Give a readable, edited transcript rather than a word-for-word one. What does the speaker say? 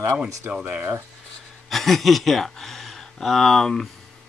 That one's still there. Yeah.